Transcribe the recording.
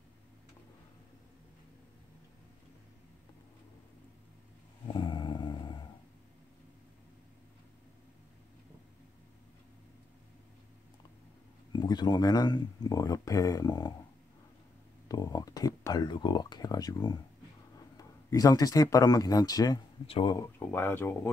모기 들어오면은 뭐 옆에 뭐 또 막 테이프 바르고 막 해가지고 이 상태에서 테이프 바르면 괜찮지? 저 와이어 저거.